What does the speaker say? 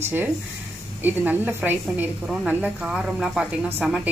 இது நல்லா ஃப்ரை பண்ணியிருக்கிறோம். நல்ல காரம்லாம் பார்த்தீங்கன்னா செம.